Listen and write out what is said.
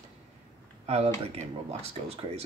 I love that game, Roblox Goes Crazy.